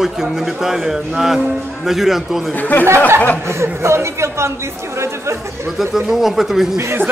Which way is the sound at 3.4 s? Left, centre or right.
Right.